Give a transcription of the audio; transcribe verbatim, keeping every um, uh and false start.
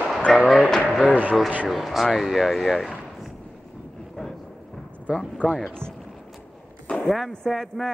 Karol wyrzucił. Ajajaj. Co to? Koniec. Jem set.